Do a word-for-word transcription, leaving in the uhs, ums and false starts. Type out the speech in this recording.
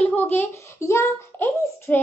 हो गए या एनी स्ट्रेस।